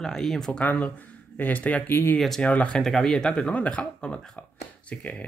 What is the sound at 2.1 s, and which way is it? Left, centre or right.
Speech, centre.